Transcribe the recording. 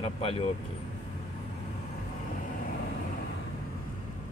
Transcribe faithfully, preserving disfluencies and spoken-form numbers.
Atrapalhou aqui.